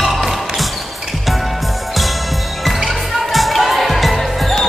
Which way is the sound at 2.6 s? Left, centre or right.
Centre.